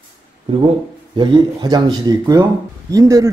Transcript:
그리고 여기 화장실이 있고요. 임대를